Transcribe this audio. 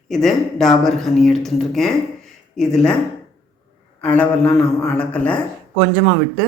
இது டாபர் ஹனி எடுத்துட்டுருக்கேன். இதில் அளவெல்லாம் நான் அளக்கலை, கொஞ்சமாக விட்டு.